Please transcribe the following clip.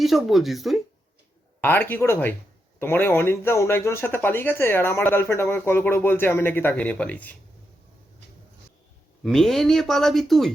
কি সব বলছিস তুই? আর কি করে ভাই, তোমার ওই অনিন্দিতা অন্য একজনের সাথে পালিয়ে গেছে, আর আমার গার্লফ্রেন্ড আমাকে কল করে বলছে আমি নাকি তাকে নিয়ে পালিয়েছি। মেয়ে নিয়ে পালাবি তুই?